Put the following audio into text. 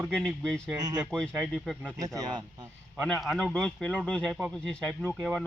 Organic base છે એટલે કોઈ સાઈડ ઇફેક્ટ નથી થવાની. અને આનો ડોઝ, પેલો ડોઝ આપ્યા પછી સાહેબનું કહેવાનું.